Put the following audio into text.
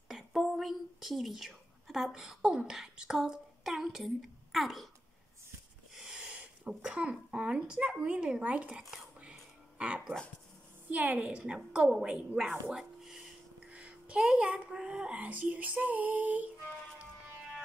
That boring TV show about old times called Downton Abbey. Oh, come on. It's not really like that, though, Abra. Yeah, it is. Now go away, Rowlet. Okay, Abra, as you say.